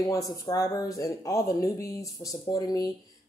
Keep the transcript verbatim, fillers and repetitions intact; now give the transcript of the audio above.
One subscribers and all the newbies for supporting me.